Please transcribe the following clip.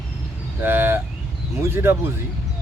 তা মুই যেটা বুঝি,